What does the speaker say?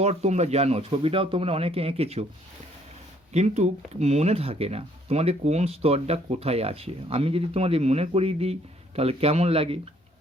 তোমরা জানো, ছবিটাও তোমরা অনেকে এঁকেছো, কিন্তু মনে থাকে না তোমাদের কোন স্তরটা কোথায় আছে। আমি যদি তোমাদের মনে করিয়ে দিই তাহলে কেমন লাগে?